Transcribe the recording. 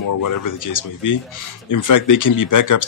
Or whatever the case may be. In fact, they can be backups.